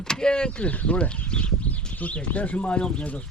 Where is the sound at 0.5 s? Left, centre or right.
Left.